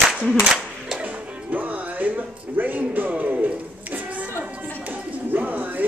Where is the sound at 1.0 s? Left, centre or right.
Right.